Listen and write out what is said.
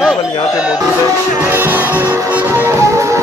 यहाँ पे मौजूद है।